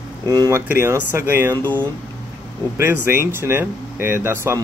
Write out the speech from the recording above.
Uma criança ganhando o presente, né? Da sua